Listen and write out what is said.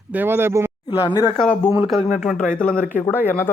దేవాదాయ భూములు, ఇలా అన్ని రకాల భూములు కలిగినటువంటి రైతులందరికీ కూడా.